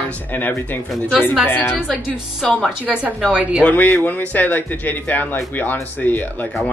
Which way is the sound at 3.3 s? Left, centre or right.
Right.